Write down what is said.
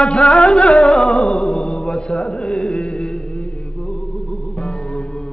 وطن.